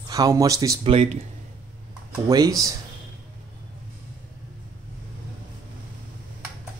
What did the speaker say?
How much this blade weighs.